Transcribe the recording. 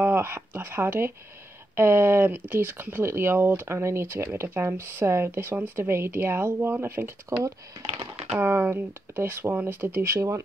I've had it. These are completely old and I need to get rid of them. So this one's the Radial one, I think it's called, and this one is the Doucce one.